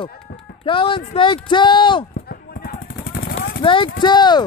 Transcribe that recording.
Kellen, snake two. Snake two.